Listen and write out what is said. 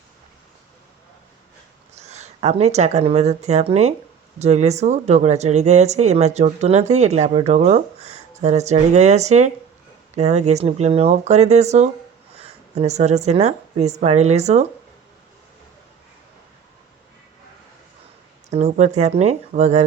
આપણે ચાકાની મદદથી આપણે જોઈ લઈશું, ઢોકળા ચડી ગયા છે, એમાં ચોટતું નથી એટલે આપણો ઢોકળો સરસ ચડી ગયા છે. એટલે હવે ગેસની ફ્લેમને ઓફ કરી દઈશું અને સરસ એના પીસ પાડી લઈશું અને ઉપરથી આપણે વઘાર.